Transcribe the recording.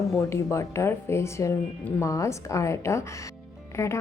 Body butter, facial mask আর এটা।